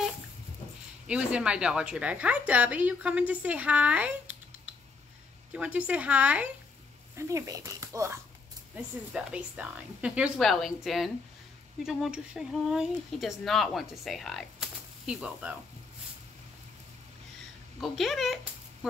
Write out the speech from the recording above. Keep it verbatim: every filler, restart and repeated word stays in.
It was in my Dollar Tree bag. Hi, Dubby. You coming to say hi? Do you want to say hi? Come here, baby. Ugh. This is Dubby Stein. Here's Wellington. You don't want to say hi? He does not want to say hi. He will, though. Go get it.